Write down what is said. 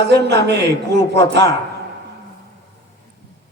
নামে কুপ্রথা।